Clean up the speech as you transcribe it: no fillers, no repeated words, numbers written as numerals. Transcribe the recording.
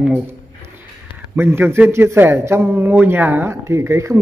Mình thường xuyên chia sẻ trong ngôi nhà thì cái không.